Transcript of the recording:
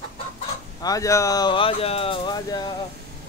आ जाओ आ जाओ आ जाओ।